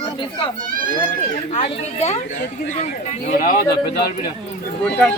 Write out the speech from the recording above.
ఆడబిడ్డ. రావద్దా పెద్ద ఆడబిడ్డ?